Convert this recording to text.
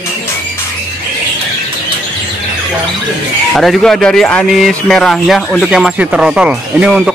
Ada juga dari anis merahnya untuk yang masih trotol. Ini untuk